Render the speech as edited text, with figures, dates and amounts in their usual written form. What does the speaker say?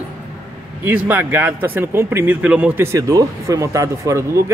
Esmagado, está sendo comprimido pelo amortecedor, que foi montado fora do lugar.